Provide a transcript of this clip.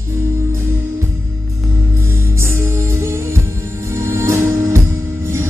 Себе.